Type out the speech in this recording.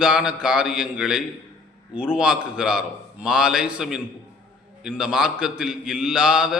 புதிதான காரியங்களை உருவாக்குகிறாரோ, மாலைச மின்ஹு, இந்த மார்க்கத்தில் இல்லாத.